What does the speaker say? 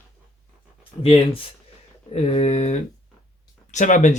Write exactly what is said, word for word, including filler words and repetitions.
Więc yy, trzeba będzie.